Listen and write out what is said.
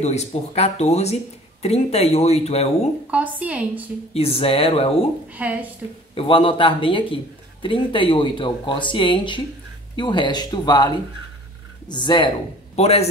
2 por 14, 38 é o quociente. E 0 é o resto. Eu vou anotar bem aqui. 38 é o quociente e o resto vale 0. Por exemplo,